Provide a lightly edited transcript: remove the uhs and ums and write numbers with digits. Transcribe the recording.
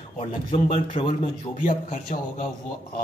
और Luxembourg travel में जो भी आपका खर्चा होगा वो